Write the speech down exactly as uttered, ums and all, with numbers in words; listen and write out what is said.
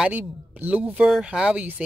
Body louver, however you say.